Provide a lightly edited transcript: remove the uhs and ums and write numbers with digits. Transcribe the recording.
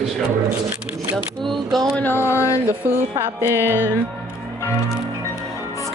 The food going on, the food popping.